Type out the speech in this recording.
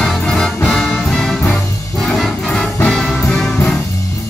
(no speech)